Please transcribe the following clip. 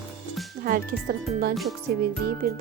Herkes tarafından çok sevildiği bir